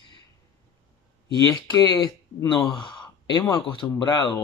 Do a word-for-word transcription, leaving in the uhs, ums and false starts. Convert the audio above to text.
Y es que nos hemos acostumbrado.